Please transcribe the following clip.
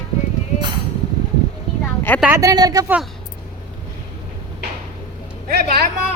ఏ తాతని దొరకపో.